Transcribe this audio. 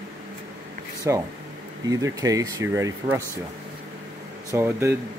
So, either case, you're ready for RustSeal. So I did